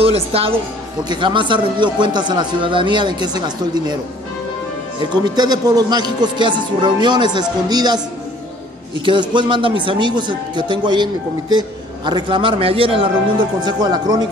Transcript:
El Estado, porque jamás ha rendido cuentas a la ciudadanía de en qué se gastó el dinero. El Comité de Pueblos Mágicos, que hace sus reuniones a escondidas y que después manda a mis amigos que tengo ahí en el comité a reclamarme. Ayer en la reunión del Consejo de la Crónica.